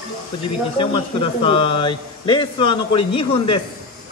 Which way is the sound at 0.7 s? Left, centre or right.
Centre.